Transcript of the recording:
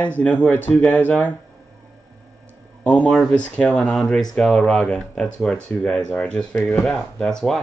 You know who our two guys are? Omar Vizquel and Andres Galarraga. That's who our two guys are. I just figured it out. That's why.